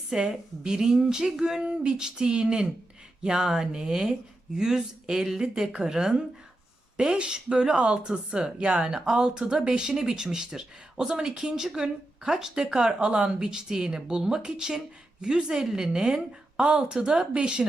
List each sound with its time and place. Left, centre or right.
0.1 s speech: right
1.6 s speech: right
8.8 s speech: right